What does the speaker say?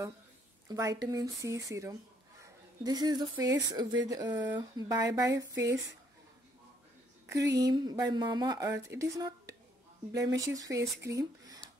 Vitamin C serum. This is the face with Bye Bye Face Cream by Mamaearth. It is not blemishes face cream.